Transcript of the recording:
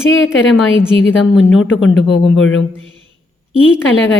വിജയകരമായി ജീവിതം മുന്നോട്ട് കൊണ്ടുപോകുമ്പോഴും ഈ കലാകാരി.